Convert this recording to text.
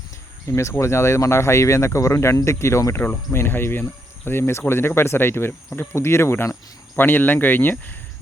MES college, അതായത് Mannarkkad highway എന്നൊക്കെ വെറും 2 കിലോമീറ്ററേ ഉള്ളൂ മെയിൻ ഹൈവേ എന്ന്. അത് MES കോളേജിന്റെ ഒക്കെ പരിസരമായിട്ട് വരും. ഓക്കെ, പുതിയൊരു വീടാണ്. പണിയെല്ലാം കഴിഞ്ഞ്.